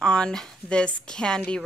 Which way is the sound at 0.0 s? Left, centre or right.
Centre.